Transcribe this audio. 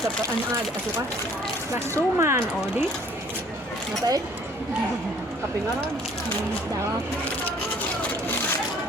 Ano nga, asuka? Lasuman, o di? Natay? Kape nga ron. Sarap.